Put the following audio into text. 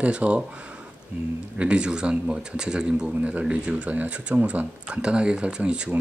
에서 release 우선, 뭐 전체적인 부분에서 release 우선이나 초점 우선 간단하게 설정이.